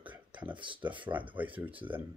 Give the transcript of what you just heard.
kind of stuff right the way through to them.